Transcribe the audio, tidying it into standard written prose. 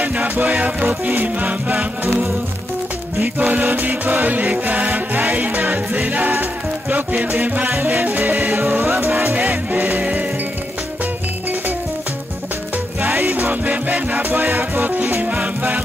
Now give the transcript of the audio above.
Naboya kokima mbangu, Mikolo mikoleka ngai na nzela, tokende malembe o malembe. Ngai mombembe naboya kokima mbangu.